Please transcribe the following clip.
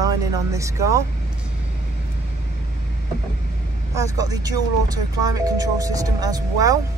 Lining on this car. Has got the dual auto climate control system as well.